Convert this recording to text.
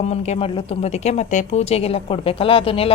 ಅಮ್ಮನಿಗೆ ಮಡ್ಲು ತುಂಬೋದಕ್ಕೆ ಮತ್ತು ಪೂಜೆಗೆಲ್ಲ ಕೊಡಬೇಕಲ್ಲ, ಅದನ್ನೆಲ್ಲ.